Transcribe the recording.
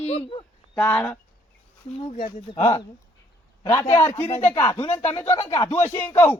તાણ. હું કહેતો હતો હા. રાતે હરખી રીતે કાધું ને તમે તો કાધું હશે એમ કહું.